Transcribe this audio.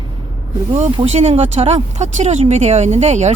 그리고 보시는 것처럼 터치로 준비되어 있는데.